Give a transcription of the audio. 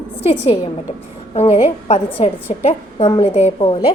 Stitch ചെയ്യാൻ പറ്റും. അങ്ങനെ പതിച്ചടിച്ചിട്ട് നമ്മളിതേപോലെ.